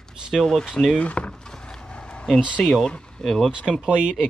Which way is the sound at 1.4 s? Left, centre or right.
Centre.